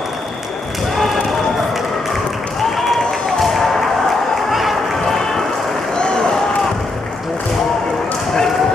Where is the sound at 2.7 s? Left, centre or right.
Centre.